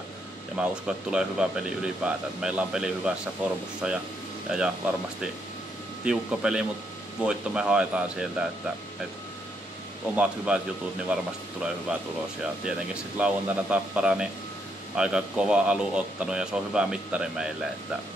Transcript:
Ja mä uskon, että tulee hyvä peli ylipäätään. Meillä on peli hyvässä formussa ja varmasti tiukka peli, mutta voitto me haetaan sieltä, että omat hyvät jutut, niin varmasti tulee hyvä tulos. Ja tietenkin sitten lauantaina Tappara, niin aika kova alu ottanut ja se on hyvä mittari meille, että.